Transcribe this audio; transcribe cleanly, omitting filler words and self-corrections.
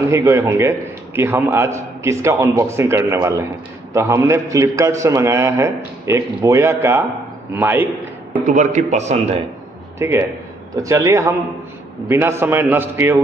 ही गए होंगे कि हम आज किसका अनबॉक्सिंग करने वाले हैं। तो हमने फ्लिपकार्ट से मंगाया है एक बोया का माइक, यूट्यूबर की पसंद है, ठीक है। तो चलिए हम बिना समय नष्ट किए हुए।